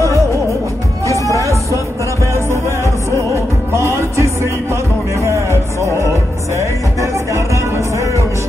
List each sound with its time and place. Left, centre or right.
1.2 s music: right
5.8 s music: right